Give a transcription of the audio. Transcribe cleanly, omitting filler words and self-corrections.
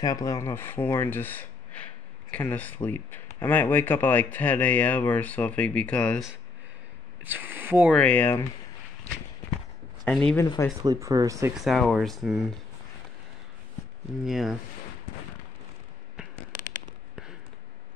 Tablet on the floor and just kind of sleep. I might wake up at like 10 a.m. or something because it's 4 a.m. And even if I sleep for 6 hours, then yeah.